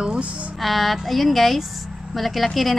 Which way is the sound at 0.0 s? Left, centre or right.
Right.